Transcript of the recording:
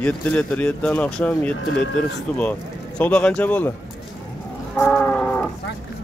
7 litr ertadan oqshom 7 litr suti bor. Savdo qancha bo'ldi?